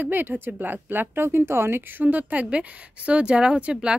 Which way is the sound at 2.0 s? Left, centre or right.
Right.